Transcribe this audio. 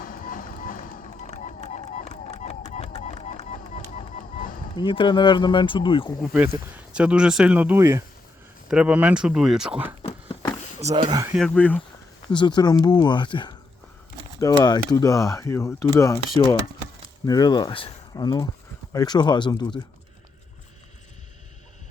Мені треба, мабуть, меншу дуйку купити. Ця дуже сильно дує. Треба меншу дуєчку. Зараз, як би його затрамбувати. Давай, туди, його, туди, все. Не вилазь. А ну, а якщо газом дути?